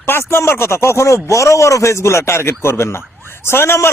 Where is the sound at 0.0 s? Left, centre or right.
Left.